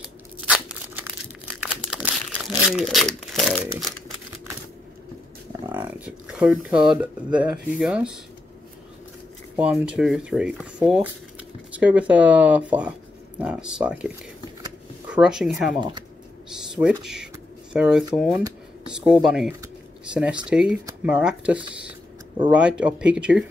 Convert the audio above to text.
Okay. Alright, code card there for you guys. 1, 2, 3, 4. Let's go with fire. Psychic. Crushing Hammer. Switch. Ferrothorn. Scorbunny. Sinistea. Maractus. Right, or Pikachu.